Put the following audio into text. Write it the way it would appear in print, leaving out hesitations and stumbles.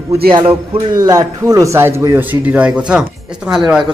उज्यालो खुल्ला ठुलो साइजको यो सिडी रहेको छ। यस्तो खाले रहेको।